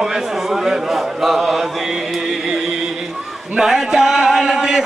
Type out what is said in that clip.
सुगरा राज़ी। मैं जानदी।